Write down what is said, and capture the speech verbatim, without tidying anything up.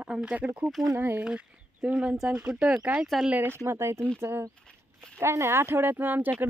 आमच्याकडे खूप ऊन आहे. तुम्ही म्हणसाल कुठं काय चाललंय रेश्माताई तुमचं? काय नाही, आठवड्यातून आमच्याकडे.